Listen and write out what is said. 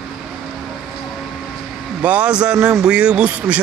Bazılarının bıyığı buz tutmuş.